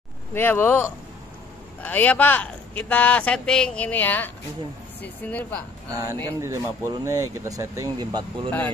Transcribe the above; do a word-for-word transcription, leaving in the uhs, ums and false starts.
Ini ya, Bu. Iya Pak, kita setting ini ya. Sini Pak. Nah, ini kan di lima puluh nih, kita setting di empat puluh nih.